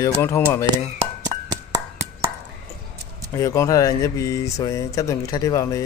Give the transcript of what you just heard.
ငရုတ်ကောင်း ထောင်းပါမယ်။ ငရုတ်ကောင်း ထည့်တာ ညက်ပြီဆိုရင် ကြက်သွန်ဖြူ ထပ်ထည့်ပါမယ